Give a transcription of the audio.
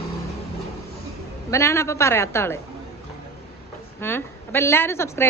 ഇവനാണ് അപ്പൊ പറയാത്ത ആള്. അപ്പൊ എല്ലാരും സബ്സ്ക്രൈബ്.